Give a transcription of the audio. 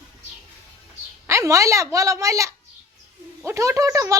এই ময়লা বলো, ময়লা, উঠো উঠো উঠো।